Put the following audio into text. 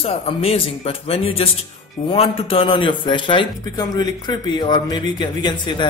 Are amazing, but when you just want to turn on your flashlight, it becomes really creepy, or maybe we can say that.